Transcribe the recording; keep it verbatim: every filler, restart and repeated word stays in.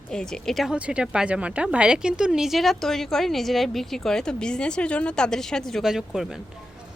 এই যে এটা হচ্ছে এটা পাজামাটা। ভাইরা কিন্তু নিজেরা তৈরি করে, নিজেরাই বিক্রি করে, তো বিজনেসের জন্য তাদের সাথে যোগাযোগ করবেন।